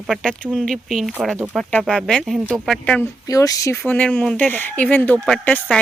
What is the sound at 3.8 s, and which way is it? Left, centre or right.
Speech, left.